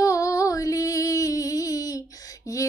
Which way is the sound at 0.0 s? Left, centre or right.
Left.